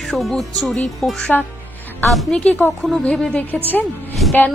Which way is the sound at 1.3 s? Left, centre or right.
Left.